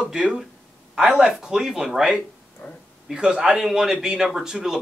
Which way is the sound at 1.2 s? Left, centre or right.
Centre.